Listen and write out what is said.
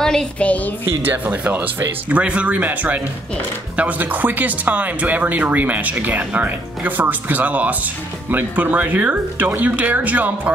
On his face. He definitely fell on his face. You ready for the rematch, Ryden? Yeah. That was the quickest time to ever need a rematch again. All right, I go first because I lost. I'm gonna put him right here. Don't you dare jump. All